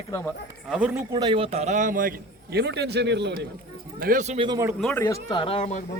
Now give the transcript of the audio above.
ಕಾರ್ಯಕ್ರಮ ಅವ್ರನ್ನೂ ಕೂಡ ಇವತ್ತು ಆರಾಮಾಗಿ, ಏನೂ ಟೆನ್ಷನ್ ಇರಲ್ಲ ಅವ್ರಿಗೆ. ನಾವೇ ಸುಮ್ಮ ಇದು ಮಾಡ್ಕೊ ನೋಡ್ರಿ, ಎಷ್ಟು ಆರಾಮಾಗಿ ಬಂದು.